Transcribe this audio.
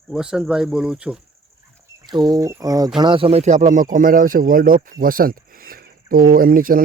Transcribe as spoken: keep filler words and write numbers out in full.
વસંતભાઈ બોલું છું. તો અ, ઘણા સમયથી આપણામાં કોમેન્ટ આવે છે વર્લ્ડ ઓફ વસંત, તો એમની ચેનલ.